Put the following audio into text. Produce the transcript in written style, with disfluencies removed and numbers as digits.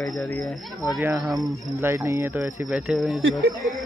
जा रही है और यहाँ हम लाइट नहीं है तो ऐसे बैठे हुए हैं इस वक्त।